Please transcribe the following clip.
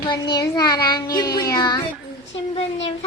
신부님 사랑해요. 신부님.